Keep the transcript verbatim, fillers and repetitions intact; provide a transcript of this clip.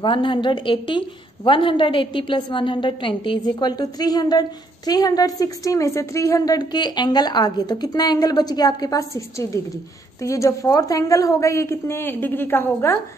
One hundred eighty, one hundred eighty plus one hundred twenty is equal to three hundred. Three hundred sixty में से three hundred के angle आ गए तो कितना angle बच गया आपके पास? Sixty degree. तो ये जो फोर्थ एंगल होगा ये कितने डिग्री का होगा?